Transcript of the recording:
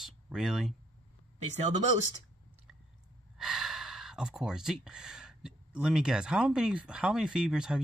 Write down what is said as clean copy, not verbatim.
Really? They sell the most. Of course. Let me guess. How many Feebris have